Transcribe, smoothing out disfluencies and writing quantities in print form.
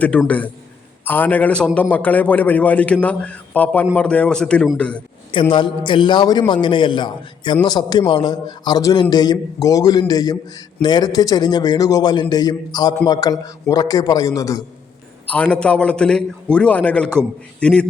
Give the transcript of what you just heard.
ട്ടുണ്ട്. ആനകളെ സ്വന്തം മക്കളെ പോലെ പരിപാലിക്കുന്ന പാപ്പാന്മാർ ദേവസ്വത്തിലുണ്ട്. എന്നാൽ എല്ലാവരും അങ്ങനെയല്ല എന്ന സത്യമാണ് അർജുനന്റെയും ഗോകുലിന്റെയും നേരത്തെ ചരിഞ്ഞ വേണുഗോപാലിന്റെയും ആത്മാക്കൾ ഉറക്കെ പറയുന്നത്. ആനത്താവളത്തിലെ ഒരു ആനകൾക്കും ഇനി.